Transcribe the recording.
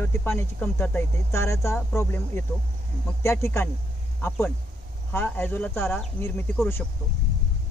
पाण्याची कमतरता येते, चाऱ्याचा प्रॉब्लेम येतो, मग त्या ठिकाणी आपण हा ॲझोला चारा निर्मिती करू शकतो.